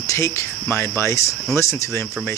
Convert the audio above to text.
Take my advice and listen to the information.